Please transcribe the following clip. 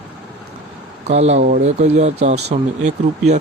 કાલાવડ 1401 રૂપિયા.